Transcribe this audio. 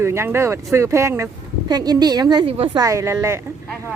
หยังเด้อซื้อแพงนะแพงอินดี้ยังใส่สิบ่ใส่แล้วแหละ ไปพอ